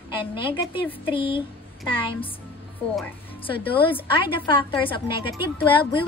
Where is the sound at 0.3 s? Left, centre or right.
Centre.